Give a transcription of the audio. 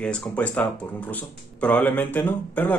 Que es compuesta por un ruso? Probablemente no, pero la